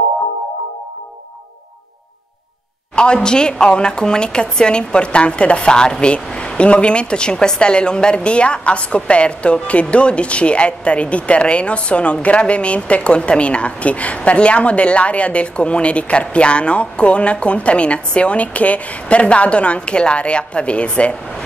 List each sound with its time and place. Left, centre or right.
3.0 s speech: centre